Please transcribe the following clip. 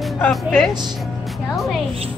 A fish? Going.